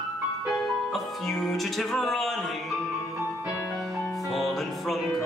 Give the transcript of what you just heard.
A fugitive running, fallen from